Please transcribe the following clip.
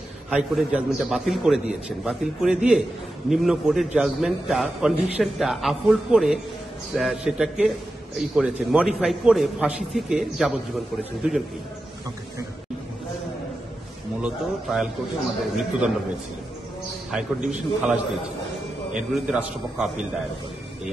হাইকোর্টের জাজমেন্টটা বাতিল করে দিয়েছেন। বাতিল করে দিয়ে নিম্ন কোর্টের জাজমেন্টটা, কনভিকশনটা আপহোল্ড করে সেটাকে করেছেন, মডিফাই করে ফাঁসি থেকে যাবজ্জীবন করেছেন দুজনকেই। মূলত ট্রায়াল কোর্টে আমাদের মৃত্যুদণ্ড হয়েছিল, high court division খালাস দিয়েছিল। এর বিরুদ্ধে রাষ্ট্রপক্ষ আপিল দায়ের করে। এই